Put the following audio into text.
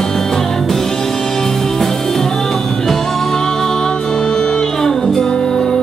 Pra mim não acabou.